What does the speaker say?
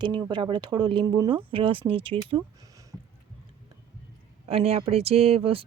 તેની ઉપર આપણે થોડો લીંબુનો રસ નીચવીશું અને આપણે જે વસ્તુ.